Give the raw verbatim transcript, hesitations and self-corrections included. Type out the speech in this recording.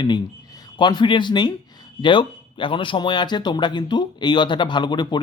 নেই, কনফিডেন্স নেই। যাই হোক, এখনও সময় আছে, তোমরা কিন্তু এই অধ্যায়টা ভালো করে পড়ে।